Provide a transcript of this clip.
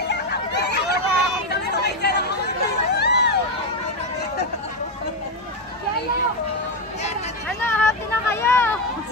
Ano, happy na kayo?